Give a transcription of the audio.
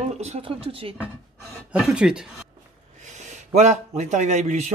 On se retrouve tout de suite. À tout de suite. Voilà, on est arrivé à ébullition.